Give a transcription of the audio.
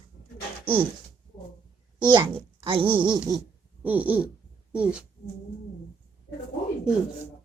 2. 2 아니, 아, 2, 2, 2, 2, 2, 2, 2.